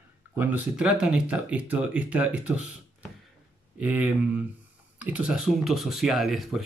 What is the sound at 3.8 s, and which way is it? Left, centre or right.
Speech, centre.